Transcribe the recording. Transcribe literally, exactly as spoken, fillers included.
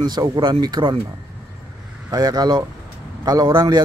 Seukuran mikron, Pak. Kayak kalau kalau orang lihat.